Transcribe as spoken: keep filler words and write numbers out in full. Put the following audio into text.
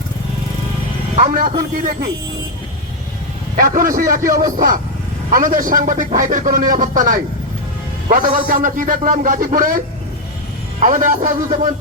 আমরা এখন কি দেখি? এখনো সেই একই অবস্থা, আমাদের সাংবাদিক ভাইদের কোনো নিরাপত্তা নাই। গতকালকে আমরা কি দেখলাম গাজীপুরে? আমাদের আসাদুজ্জামান।